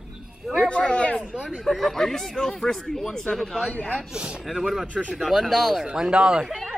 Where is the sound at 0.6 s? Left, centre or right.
Left.